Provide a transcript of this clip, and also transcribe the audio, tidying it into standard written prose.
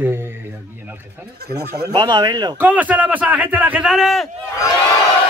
Aquí en Algezares. Queremos saberlo. Vamos a verlo. ¿Cómo se la pasa la gente en Algezares?